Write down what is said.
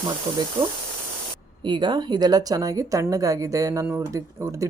ಮಾಡ್ಕೋಬೇಕು. ಈಗ ಇದೆಲ್ಲ ಚೆನ್ನಾಗಿ ತಣ್ಣಗಾಗಿದೆ. ನಾನು ಹುರಿದಿಟ್ಟಿರೋ.